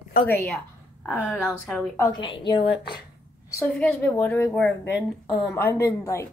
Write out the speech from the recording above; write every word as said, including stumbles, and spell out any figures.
Okay, yeah. I don't know, that was kind of weird. Okay, you know what? So if you guys have been wondering where I've been, um, I've been, like,